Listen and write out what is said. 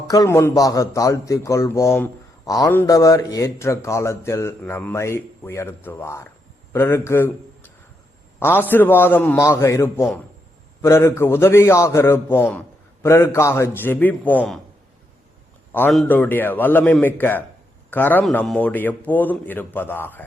மக்கள் முன்பாக தாழ்த்தி கொள்வோம். ஆண்டவர் ஏற்ற காலத்தில் நம்மை உயர்த்துவார். பிறருக்கு ஆசீர்வாதமாக இருப்போம், பிறருக்கு உதவியாக இருப்போம், பிறருக்காக ஜெபிப்போம். ஆண்டவருடைய வல்லமை மிக்க கரம் நம்மோடு எப்போதும் இருப்பதாக.